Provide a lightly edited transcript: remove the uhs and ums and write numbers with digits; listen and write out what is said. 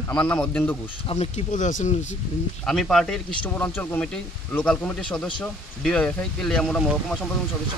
আমার নাম অদ্যেন্দু ঘোষ। আপনি কি পদে আছেন? আমি পার্টির কৃষ্ণপুর অঞ্চল কমিটি লোকাল কমিটির সদস্য, ডিওয়াইএফআই তেলিয়ামুড়া মহকুমা সম্পাদক সদস্য।